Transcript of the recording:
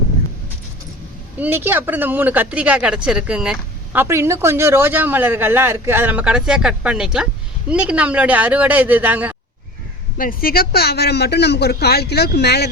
இன்னைக்கு. அப்புறம் இந்த 3 கத்திரிக்காய் கிடச்சிருக்குங்க. அப்புறம் இன்னும் கொஞ்சம் ரோஜா மலர்கள்லாம் இருக்குது, அதை நம்ம கடைசியாக கட் பண்ணிக்கலாம். இன்னைக்கு நம்மளுடைய அறுவடை இதுதாங்க. சிகப்பு அவரை மட்டும் நமக்கு ஒரு 1/4 கிலோக்கு மேலே.